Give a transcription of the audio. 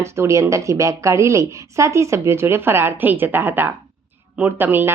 તોડી અંદરથી બેગ કાઢી લઈ સાથી સભ્યો જોડે ફરાર થઈ જતા હતા. મૂળ તમિલનાડુ.